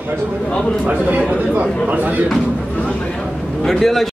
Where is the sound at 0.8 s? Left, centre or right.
Right.